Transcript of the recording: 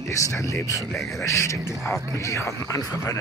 Ist, dann lebst du länger. Das stimmt überhaupt nicht. Ich habe am Anfang.